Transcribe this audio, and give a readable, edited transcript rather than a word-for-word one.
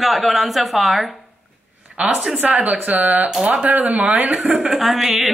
Got going on so far. Austin's side looks a lot better than mine. I mean,